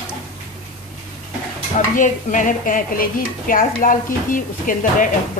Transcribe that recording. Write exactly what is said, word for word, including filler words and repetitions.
अब ये मैंने कलेजी प्याज लाल की थी, उसके अंदर।